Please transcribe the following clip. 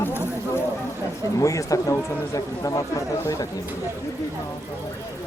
Mój jest tak nauczony, że jak brama otwarta, to i tak nie widzi.